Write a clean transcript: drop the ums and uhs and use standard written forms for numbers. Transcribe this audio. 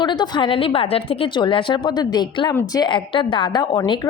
করে তো ফাইনালি বাজার থেকে চলে আসার পথে দেখলাম যে একটা দাদা অনেক।